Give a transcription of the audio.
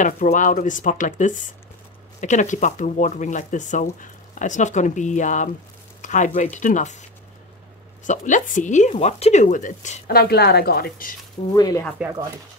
Cannot grow out of his pot like this. I cannot keep up with watering like this, so it's not going to be hydrated enough. So let's see what to do with it. And I'm glad I got it. Really happy I got it.